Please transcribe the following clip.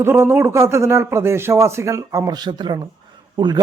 തുറന്നു കൊടുക്കാത്തതിനാൽ പ്രദേശവാസികൾ അമർഷത്തിലാണ്.